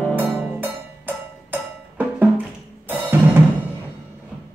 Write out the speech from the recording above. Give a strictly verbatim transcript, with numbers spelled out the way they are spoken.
(no speech)